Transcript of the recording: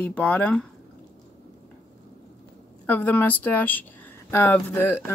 The bottom of the mustache of the